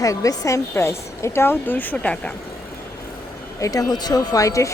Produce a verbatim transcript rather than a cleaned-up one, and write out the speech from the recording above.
থাকবে same price, এটাও দুইশো টাকা। এটা হচ্ছে হোয়াইটের।